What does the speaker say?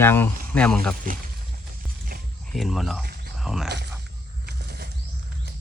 ยังแน่มึงครับพี่ เห็นบ่เนาะเอาหน้า